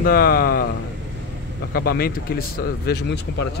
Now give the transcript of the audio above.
Do acabamento que eles vejo muitos comparativos.